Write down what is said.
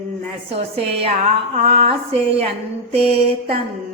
ಸೊಸೆಯ ಆಸೆಯಂತೆ ತನ್ನ.